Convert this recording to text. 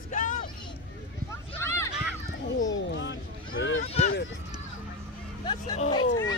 Go! Oh. Hit it, hit it. That's it. Oh.